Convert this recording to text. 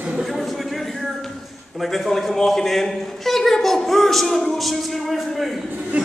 I can't wait till they get here. And like they finally come walking in. Hey, Grandpa. Oh, shut up, you little shits, get away from me.